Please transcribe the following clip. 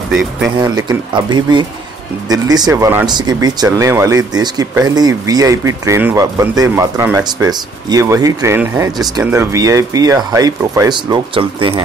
देखते हैं, लेकिन अभी भी दिल्ली से वाराणसी के बीच चलने वाली देश की पहली VIP train Vande Mataram express, ये वही ट्रेन है जिसके अंदर वीआईपी या हाई प्रोफाइल लोग चलते हैं।